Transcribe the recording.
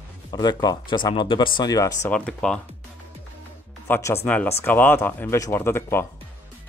Guardate qua, cioè sembrano due persone diverse, guardate qua. Faccia snella, scavata, e invece guardate qua.